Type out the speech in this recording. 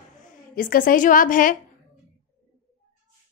इसका सही जवाब है।